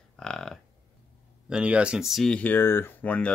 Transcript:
Then you guys can see here when